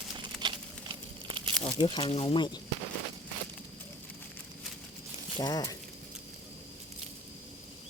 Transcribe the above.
ออกอยู่ข้างเงาไม้ จ้า